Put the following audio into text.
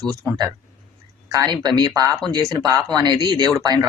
చూసుకుంటారు. కానీ మీ పాపం చేసిన పాపం అనేది దేవుడు పైన.